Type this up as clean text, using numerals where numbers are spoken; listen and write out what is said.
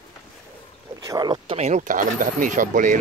Úgy hallottam, én utálom, de hát mi is abból élünk.